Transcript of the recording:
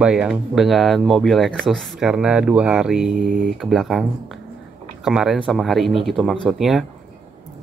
Bayang dengan mobil Lexus karena 2 hari ke belakang, kemarin sama hari ini gitu maksudnya.